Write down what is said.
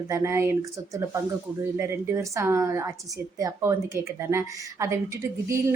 தானே, எனக்கு சொத்துல பங்கு கொடு, இல்லை 2 வருஷம் ஆச்சு செத்து அப்போ வந்து கேட்க தானே. அதை விட்டுட்டு திடீர்னு.